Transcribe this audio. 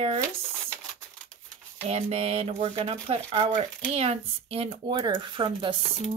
And then we're going to put our ants in order from the